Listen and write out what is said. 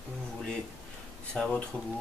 Vous voulez, c'est à votre goût.